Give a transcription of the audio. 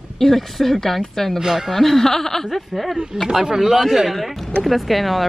You look so gangster in the black one. Does it fit? I'm from London. Look at us getting all our